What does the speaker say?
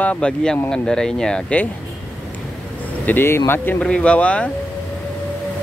Bagi yang mengendarainya, oke. Jadi makin berwibawa.